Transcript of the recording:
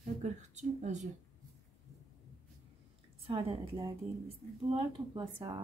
Və 43-ün özü. Sadə ədədlər deyil bizdə. Bunları toplasaq,